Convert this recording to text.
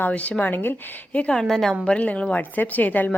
ആവശ്യമാണെങ്കിൽ ഈ കാണുന്ന നമ്പറിൽ നിങ്ങൾ വാട്സാപ്പ് ചെയ്താൽ.